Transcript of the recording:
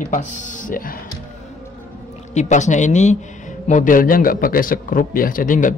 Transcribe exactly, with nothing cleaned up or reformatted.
Kipas ya. Kipasnya ini modelnya nggak pakai sekrup ya, jadi nggak.